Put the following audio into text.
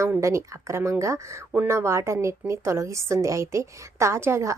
ఉండని అక్రమంగా ఉన్న వాటన్నిటిని తొలగిస్తుంది. అయితే తాజాగా.